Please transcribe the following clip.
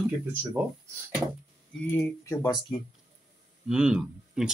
Pieczywo i kiełbaski.